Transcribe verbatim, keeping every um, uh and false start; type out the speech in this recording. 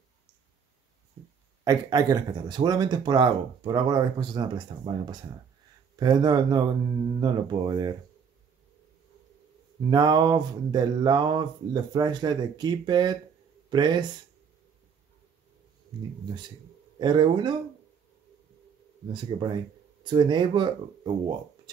Hay, hay que respetarlo. Seguramente es por algo. Por algo lo habéis puesto tan aplastado. Vale, no pasa nada. Pero no, no, no lo puedo leer. Now the love, the flashlight, the keypad, press. No sé. R uno. No sé qué pone ahí. To enable. Wow.